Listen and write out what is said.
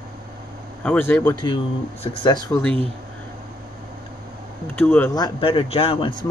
I was able to successfully do a lot better job on some